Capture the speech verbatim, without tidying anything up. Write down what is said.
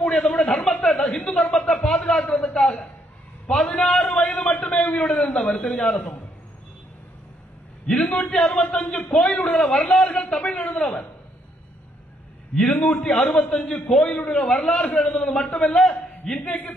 நம்முடைய தர்மத்தை, ஹிந்து தர்மத்தை பாதுகாக்கிறதுக்காக பதினாறு வயது மட்டுமே உயிரோடு இருந்தவர் திருஞான சம்பந்தர். இருநூற்றி அறுபத்தஞ்சு கோயிலுடைய வரலாறுகள் தமிழ் எழுதினவர். இருநூற்றி அறுபத்தஞ்சு கோயிலுடைய வரலாறுகள் எழுதுனது மட்டுமல்ல, இன்றைக்கு.